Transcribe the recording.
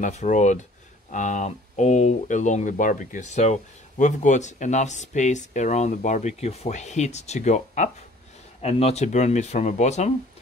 Enough rod all along the barbecue. So we've got enough space around the barbecue for heat to go up and not to burn meat from the bottom.